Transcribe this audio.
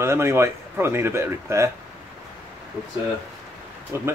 Of them anyway. Probably need a bit of repair, but.